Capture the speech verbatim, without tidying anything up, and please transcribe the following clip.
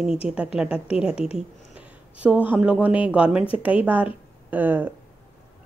नीचे तक लटकती रहती थी। सो, हम लोगों ने गवर्नमेंट से कई बार।